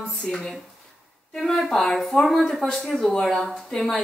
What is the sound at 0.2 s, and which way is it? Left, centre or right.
A woman's voice, centre.